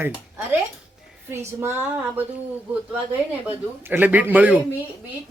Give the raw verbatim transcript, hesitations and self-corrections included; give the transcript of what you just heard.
અરે, ફ્રીજમાં આ બધું ગોતવા ગઈ ને બધું. એટલે બીટ મળ્યું. તો બે મી- બીટ.